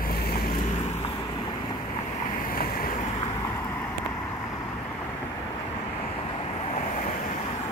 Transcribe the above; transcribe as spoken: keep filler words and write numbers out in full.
(no speech)